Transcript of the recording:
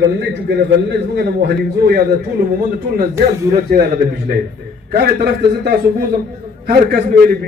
غلنۍ، چونکې د غلنۍ زموږ د محلینزو یا د ټولو مومندو ټول نه زیات ضرورت چې هغه د بجلۍ ده. که هغې طرف ته زه تاسو بوځم، هر کس به ویلي.